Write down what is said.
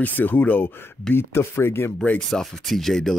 Cejudo beat the friggin' brakes off of TJ Dillashaw.